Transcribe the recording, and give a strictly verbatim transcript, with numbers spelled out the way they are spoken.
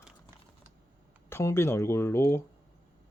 텅 빈 얼굴로.